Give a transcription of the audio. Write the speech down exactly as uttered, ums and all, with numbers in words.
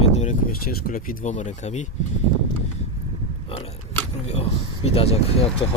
Jedną ręką jest ciężko, lepiej dwoma rękami. Ale o, widać, jak, jak to chodzi.